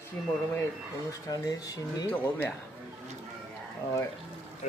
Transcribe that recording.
মরমের অনুষ্ঠানের সিনি।